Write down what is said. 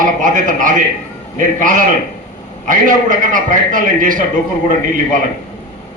బాధ్యత నాదే, నేను కాదనను. అయినా కూడా నా ప్రయత్నాలు నేను చేసిన డోకూరు కూడా నీళ్ళు ఇవ్వాలని.